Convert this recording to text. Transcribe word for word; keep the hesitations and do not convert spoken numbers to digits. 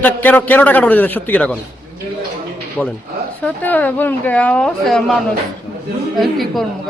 এটা কেন কেন টাকা ঢোকে সত্যি কি এখন বলেন। সত্যি কথা বলুন, অসহায় মানুষ, কি করবো?